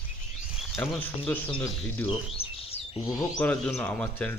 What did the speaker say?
এমন সুন্দর সুন্দর ভিডিও উপভোগ করার জন্য আমার চ্যানেল।